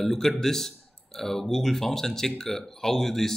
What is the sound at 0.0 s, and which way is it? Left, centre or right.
Speech, centre.